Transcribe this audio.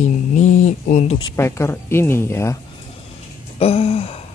Ini untuk speaker ini ya.